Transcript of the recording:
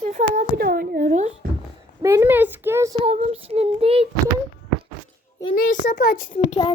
FIFA Mobile oynuyoruz. Benim eski hesabım silindiği için yeni hesap açtım kendime.